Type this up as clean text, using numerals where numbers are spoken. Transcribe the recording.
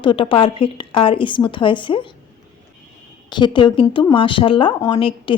কতটা পারফেক্ট আর স্মুথ হয়েছে। খেতেও কিন্তু মাশাআল্লাহ অনেক।